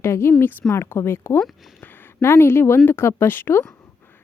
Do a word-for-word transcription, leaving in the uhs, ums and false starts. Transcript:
ನೀಟಾಗಿ ಮಿಕ್ಸ್ ಮಾಡ್ಕೋಬೇಕು. ನಾನಿಲ್ಲಿ ಒಂದು ಕಪ್ಪಷ್ಟು.